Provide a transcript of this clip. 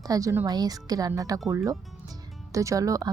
তার জন্য মাই আজকে রান্নাটা করলো। তো চলো।